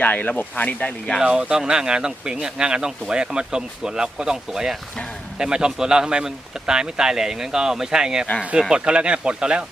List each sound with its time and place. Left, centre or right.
0.0 s speech: left
1.2 s speech: centre